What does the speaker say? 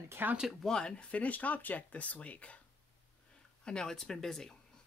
And counted one finished object this week. I know it's been busy.